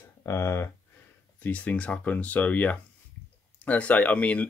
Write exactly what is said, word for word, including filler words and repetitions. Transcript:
Uh, these things happen. So yeah, as I say, I mean,